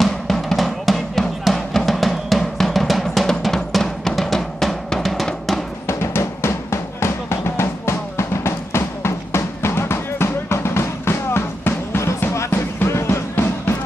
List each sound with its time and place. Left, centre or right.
0.0 s drum: centre
5.9 s drum: left
12.4 s music: left
12.8 s music: left